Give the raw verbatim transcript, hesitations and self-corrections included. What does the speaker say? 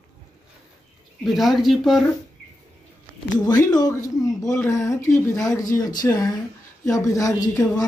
विधायक जी पर जो वही लोग बोल रहे हैं कि विधायक जी अच्छे हैं या विधायक जी के।